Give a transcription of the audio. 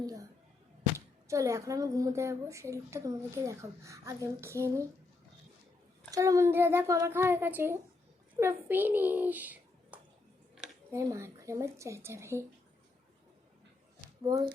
চলো এখন আমি ঘুমোতে যাবো, সেই লুকটা তোমাদেরকে দেখাবো। আগে আমি খেয়ে নিই। চলো বন্ধুরা, দেখো আমার খাওয়ার কাছে পুরো ফিনিশ। মা এখন আমার চেঁচাবে বল।